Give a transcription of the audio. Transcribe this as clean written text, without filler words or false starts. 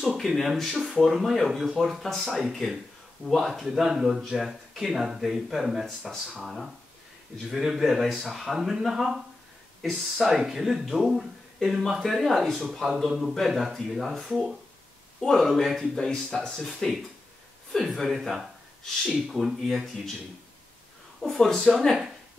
Kien hemm xi forma jew ieħor ta' cycle waqt li dan l-oġġett kien għaddej permezz ta' sħana. Jiġifieri beda jsaħħan minn naħa, is-cycle iddur, il-materjal qisu bħal donnu beda tiela' 'l fuq, u allura wieħed jibda jistaqsi ftit, fil-verità xi jkun qiegħed jiġri? U forsi hawnhekk.